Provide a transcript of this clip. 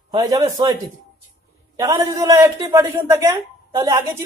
হয়ে যাবে 6টি ত্রিভুজ। এখানে যদি হলো একটি পার্টিশন থাকে তাহলে আগে ছিল।